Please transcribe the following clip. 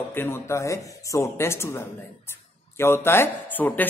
Obtain होता है? Shortest wavelength. क्या होता है? शॉर्टेस्ट।